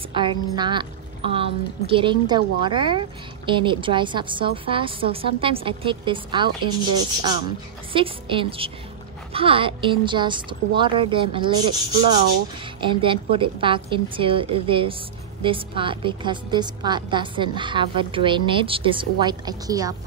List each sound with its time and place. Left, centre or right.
0.1 s a woman's voice: centre
12.8 s a woman's voice: centre